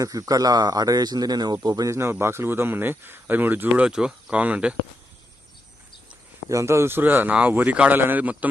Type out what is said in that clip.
ఫ్లిప్కార్ట్లో ఆర్డర్ చేసింది నేను ఓపెన్ చేసిన బాక్సులు కూడా ఉన్నాయి, అది మీరు చూడవచ్చు కావాలంటే. ఇదంతా చూస్తారు కదా, నా వరి కాడలు అనేది మొత్తం.